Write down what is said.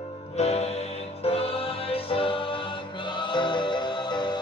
When Christ shall come.